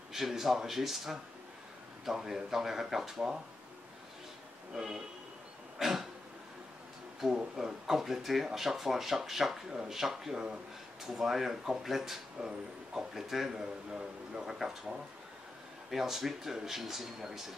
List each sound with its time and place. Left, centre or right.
0.1 s speech: centre
2.2 s speech: centre
4.7 s speech: centre
5.8 s a sound: centre
7.2 s speech: centre
12.4 s speech: centre
13.1 s speech: centre